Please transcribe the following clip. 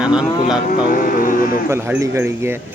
ಅನಾನುಕೂಲ ಆಗ್ತಾವೆ ಲೋಕಲ್ ಹಳ್ಳಿಗಳಿಗೆ.